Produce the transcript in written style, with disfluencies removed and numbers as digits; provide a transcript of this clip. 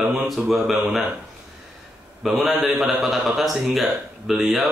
Bangun sebuah bangunan daripada kota-kota sehingga beliau.